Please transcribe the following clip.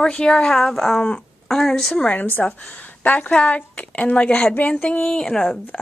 Over here I have, I don't know, just some random stuff. Backpack and like a headband thingy and a